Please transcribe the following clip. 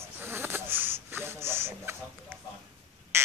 社會議題，有冇為第23條立法？